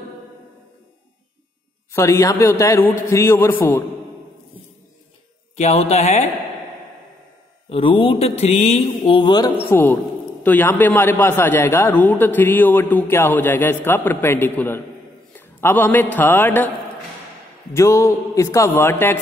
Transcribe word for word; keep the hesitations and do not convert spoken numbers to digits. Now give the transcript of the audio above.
Sorry यहां पे होता है root three over four. क्या होता है? Root three over four. तो यहां पे हमारे पास आ जाएगा root three over to, क्या हो जाएगा इसका परपेंडिकुलर। अब हमें थर्ड जो इसका वर्टेक्स।